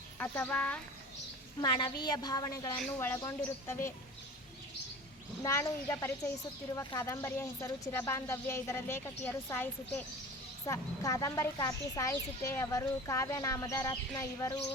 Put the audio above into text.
ಅಥವಾ ಮಾನವೀಯ ಭಾವನೆಗಳನ್ನು ಒಳಗೊಂಡಿರುತ್ತವೆ. ನಾನು ಈಗ ಪರಿಚಯಿಸುತ್ತಿರುವ ಕಾದಂಬರಿಯ ಹೆಸರು ಚಿರಬಾಂಧವ್ಯ. ಇದರ ಲೇಖಕಿಯರು ಸಾಯಿಸುತೆ. ಕಾದಂಬರಿಕಾರ್ತಿ ಸಾಯಿಸುತೆ ಅವರು ಕಾವ್ಯನಾಮದ ರತ್ನ. ಇವರು.